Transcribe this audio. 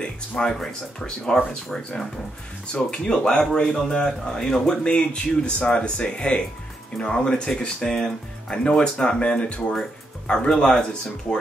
Headaches, migraines, like Percy Harvin's, for example. So can you elaborate on that? You know, what made you decide to say, hey, you know, I'm going to take a stand. I know it's not mandatory. I realize it's important.